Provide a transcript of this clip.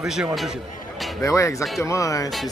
Jéré an dézyèm. Ben ouais, exactement, hein.